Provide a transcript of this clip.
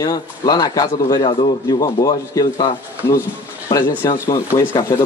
Lá na casa do vereador Nilvan Borges, que ele está nos presenciando com esse café da